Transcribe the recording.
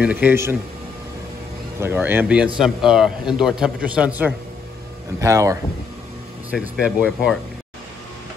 Communication. It's like our ambient indoor temperature sensor and power. Let's take this bad boy apart.